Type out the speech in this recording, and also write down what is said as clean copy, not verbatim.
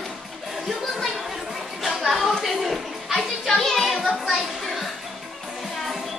You look like you're gonna freak yourself out. I should show you what you look like.